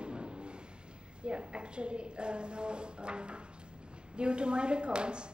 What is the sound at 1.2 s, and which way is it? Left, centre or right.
A woman's voice, right.